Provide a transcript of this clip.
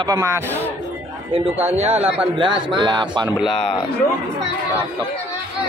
Apa, Mas? Indukannya 18, Mas. 18. Cakep.